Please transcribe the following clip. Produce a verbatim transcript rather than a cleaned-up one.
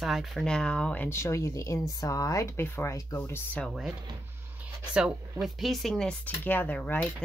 Side for now and show you the inside before I go to sew it. So with piecing this together, right,